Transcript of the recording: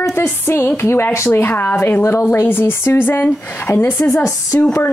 At the sink, you actually have a little Lazy Susan, and this is a super